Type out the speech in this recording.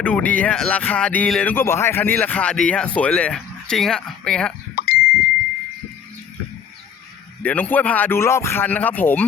ดูดีฮะ ราคาดีเลยน้องกล้วยบอกให้คันนี้ราคาดีฮะ สวยเลย จริงฮะ เป็นไงฮะ เดี๋ยวน้องกล้วยพาดูรอบคันนะครับผม